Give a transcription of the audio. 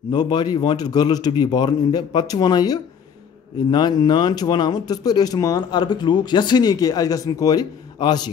Nobody wanted girls to be born in India. پَتہٕ چھِ وَنان یہِ، نان چھِ وَنان یِمَن، تِتھ پٲٹھۍ ٲسۍ نہٕ مان عربٕکۍ لوٗکھ یَژھٲنی کہِ اَسہِ گژھن کورِ آسٕنۍ۔